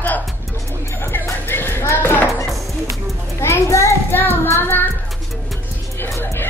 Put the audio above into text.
Mama. Mama.